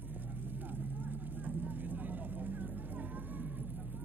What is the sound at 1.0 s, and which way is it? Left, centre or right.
Vehicle, right.